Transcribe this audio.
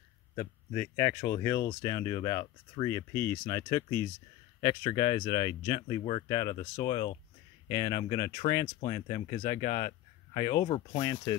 The actual hills down to about 3 apiece, and I took these extra guys that I gently worked out of the soil, and I'm going to transplant them because I overplanted.